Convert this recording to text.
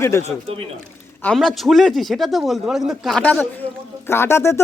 কেটেছো। আমরা ছুলেছি সেটা তো বলতে পারো, কিন্তু কাটাতে তো।